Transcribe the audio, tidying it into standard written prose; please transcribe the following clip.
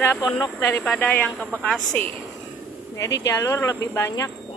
Pondok daripada yang ke Bekasi. Jadi jalur lebih banyak.